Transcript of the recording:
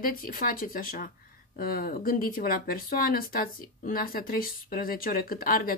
Deci faceți așa, gândiți-vă la persoană, stați în astea 13 ore cât arde.